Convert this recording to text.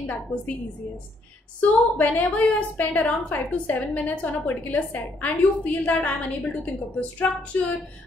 That was the easiest. So whenever you have spent around 5 to 7 minutes on a particular set and you feel that I'm unable to think of the structure,